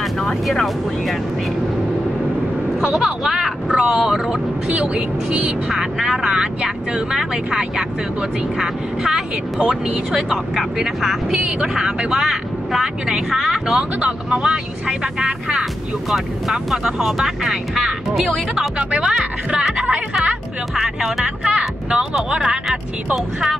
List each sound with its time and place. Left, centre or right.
0.0 s speech: centre
2.8 s speech: centre
16.7 s speech: centre
18.9 s speech: right
20.2 s speech: centre
21.5 s speech: right